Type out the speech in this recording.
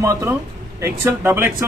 మాత్రం XL, double XL.